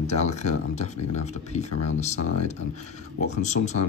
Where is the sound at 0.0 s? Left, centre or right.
Centre.